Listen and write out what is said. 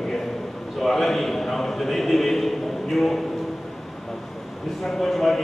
So ಹಾಗಾಗಿ ನಾವು ನಿಮ್ಮ ಜೊತೆ ಇದ್ದೀವಿ. ನೀವು ನಿಸ್ಸಂಕೋಚವಾಗಿ.